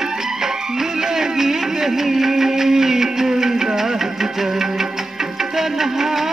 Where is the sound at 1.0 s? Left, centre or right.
Centre.